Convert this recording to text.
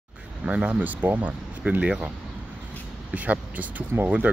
Mein Name ist Bormann, ich bin Lehrer. Ich habe das Tuch mal runter.